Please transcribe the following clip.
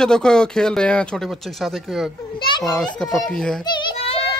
देखो खेल रहे हैं छोटे बच्चे के साथ, एक पास का पपी है।